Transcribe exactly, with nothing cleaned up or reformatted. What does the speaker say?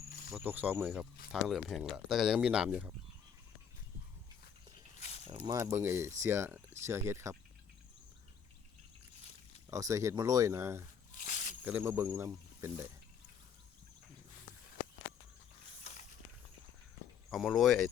บ่ตกสองมื้อครับ ทางเริ่มแห้งแล้วแต่ก็ยังมีน้ำอยู่ครับ มาเบิ่งไอ้เสียเสียเห็ดครับ เอาเสียเห็ดมาโรยนะ ก็เลยมาเบิ่งน้ำเป็นได เอามาโรยไอ้